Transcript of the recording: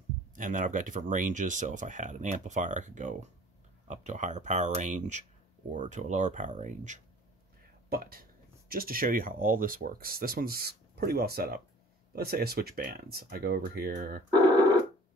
And then I've got different ranges, so if I had an amplifier, I could go up to a higher power range or to a lower power range. But just to show you how all this works, this one's pretty well set up. Let's say I switch bands. I go over here.